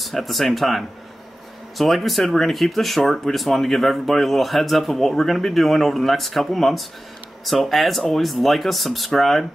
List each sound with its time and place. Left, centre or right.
0.0 s speech: centre